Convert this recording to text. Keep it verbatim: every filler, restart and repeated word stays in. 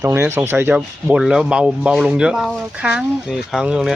ตรงนี้สงสัยจะบ่นแล้วเบาเบาลงเยอะ เบาครั้ง นี่ครั้งตรงเนี้ย